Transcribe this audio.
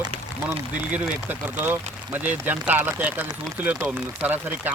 म्हणून दिलगिरी व्यक्त करतो. म्हणजे जनता आला तर एका दिवस उचलतो सरासरी काम.